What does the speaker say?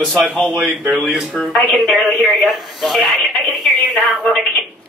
The side hallway barely improved. I can barely hear you. Yeah, I can hear you now, but I can't.